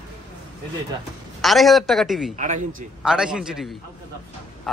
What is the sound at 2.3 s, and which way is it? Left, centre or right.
Speech, centre.